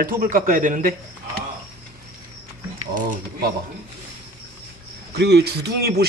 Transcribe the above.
발톱을 깎아야 되는데. 입 봐봐. 그리고 이 주둥이.